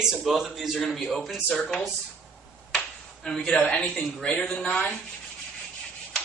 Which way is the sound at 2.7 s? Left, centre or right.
Centre.